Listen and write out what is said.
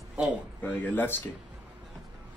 On. Gotta get lätski.